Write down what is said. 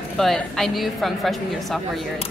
But I knew from freshman year to sophomore year